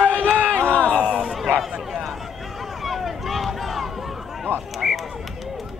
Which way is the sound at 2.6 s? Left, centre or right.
Centre.